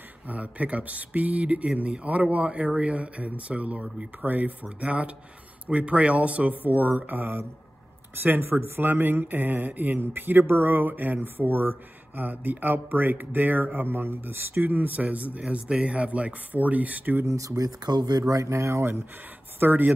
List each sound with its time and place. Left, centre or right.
0.3 s speech: right
6.6 s speech: right
8.2 s speech: right
15.4 s speech: centre; by 17.3 s right
17.3 s speech: right
19.6 s speech: right